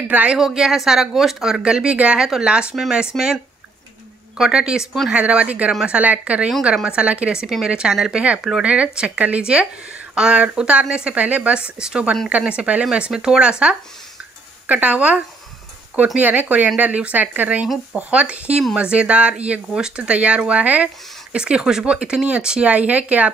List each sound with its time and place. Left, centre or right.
0.1 s speech: right
0.4 s speech: centre
1.6 s speech: centre
2.1 s speech: centre
2.4 s speech: centre
2.7 s speech: centre
4.4 s speech: centre
13.1 s speech: centre